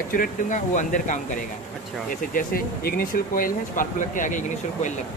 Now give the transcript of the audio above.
Saturate दूंगा वो अंदर काम करेगा। अच्छा। जैसे जैसे इग्निशन कॉइल है, स्पार्क प्लग के आगे इग्निशन कॉइल लगता।